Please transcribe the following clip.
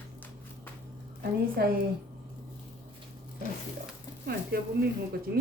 อันนี้ใส่ เสี่ยว เที่ยวบ่มีหกก็สิมี